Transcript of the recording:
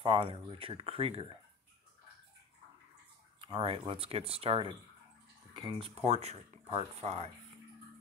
Father, Richard Krieger. All right, let's get started. The King's Portrait, Part 5.